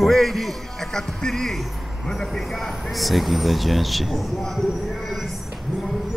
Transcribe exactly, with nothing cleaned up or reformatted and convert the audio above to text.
É catupiry. Manda pegar. Seguindo adiante.